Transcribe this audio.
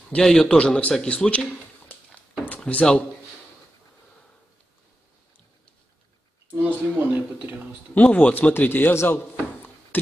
Я ее тоже на всякий случай взял. У нас лимонная потерялась. Ну вот, смотрите, я взял.